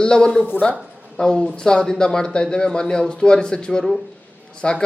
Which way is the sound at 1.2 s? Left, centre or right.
Centre.